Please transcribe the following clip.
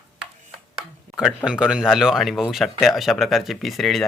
Cut पण करून झालो आणि बघू शकते अशा प्रकारचे पीस रेडी झाले.